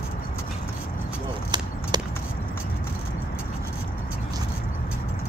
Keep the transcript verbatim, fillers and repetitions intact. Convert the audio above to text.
Yo.